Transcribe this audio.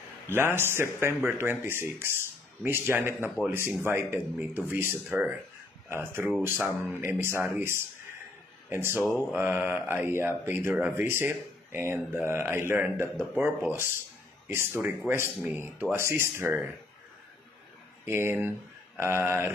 Last September 26, Miss Janet Napoles invited me to visit her through some emissaries. And so I paid her a visit, and I learned that the purpose is to request me to assist her in